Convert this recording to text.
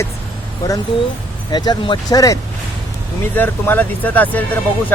परंतु ह्याच्यात मच्छर आहेत. तुम्ही जर तुम्हाला दिसत असेल तर बघू शकता.